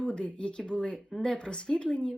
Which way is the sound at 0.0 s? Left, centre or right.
Left.